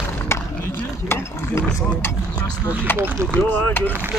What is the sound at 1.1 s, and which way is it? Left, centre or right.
Mechanisms, left.